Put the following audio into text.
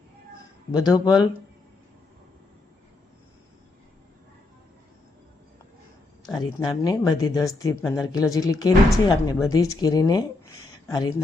બધો પલ્પ. આ રીતના આપણે બધી 10થી 15 કિલો જેટલી કેરી છે, આપણે બધી જ કેરીને આ રીતના.